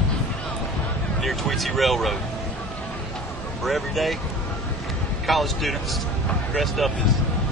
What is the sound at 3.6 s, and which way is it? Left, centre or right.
A man's voice, centre.